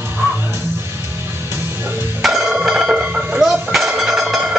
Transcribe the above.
Up.